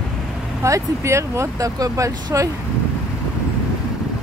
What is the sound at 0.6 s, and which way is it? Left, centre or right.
Speech, right.